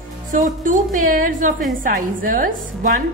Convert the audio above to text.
So two pairs of incisors, one